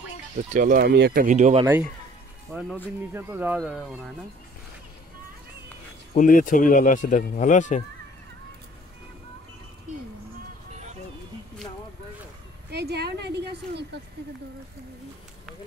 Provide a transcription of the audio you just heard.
তো চলো আমি একটা ভিডিও বানাই। ওই নদীর নিচে তো যাওয়া যাবে মনে হয় না? কোন দিকে ছবি ভালো আসে দেখো, ভালো আসে? এই যাও না, এদিকে আসো। পাশ থেকে দৌড়াতে হবে।